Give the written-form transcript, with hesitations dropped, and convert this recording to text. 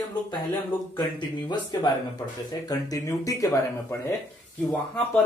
हम लोग पहले कंटिन्यूअस के बारे में पढ़ते थे, कंटिन्यूटी के बारे में पढ़े कि वहां पर।